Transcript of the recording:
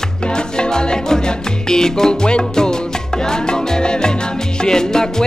Ya se va lejos de aquí. Y con cuentos ya no me beben a mí. Si en la